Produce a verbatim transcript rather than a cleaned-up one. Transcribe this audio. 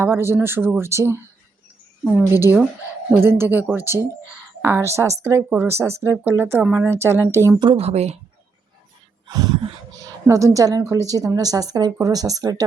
আবার জন্য শুরু করছি ভিডিও, দুদিন থেকে করছি। আর সাবস্ক্রাইব করো, সাবস্ক্রাইব করলে তো আমার চ্যানেলটা ইমপ্রুভ হবে। নতুন চ্যানেল খুলেছি, তোমরা সাবস্ক্রাইব করো, সাবস্ক্রাইবটা।